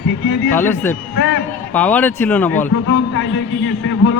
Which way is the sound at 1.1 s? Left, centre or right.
Left.